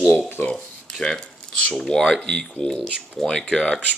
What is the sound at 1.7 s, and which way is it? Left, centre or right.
Speech, centre.